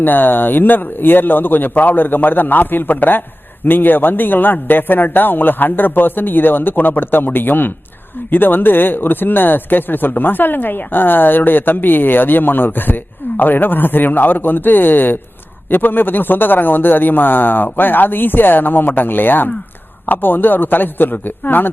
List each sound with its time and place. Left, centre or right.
0.0 s speech: left